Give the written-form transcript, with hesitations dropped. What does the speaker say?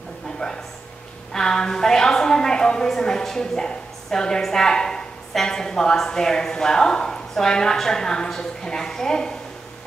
With my breasts. But I also had my ovaries and my tubes out. So there's that sense of loss there as well. So I'm not sure how much is connected.